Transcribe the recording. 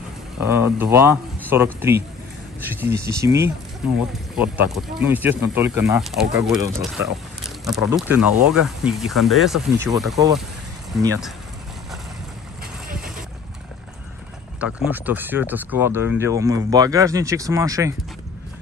2,43 с 67. Ну вот так вот. Ну, естественно, только на алкоголь он составил. На продукты, налога, никаких НДСов, ничего такого нет. Так, ну что, все это складываем дело мы в багажничек с Машей.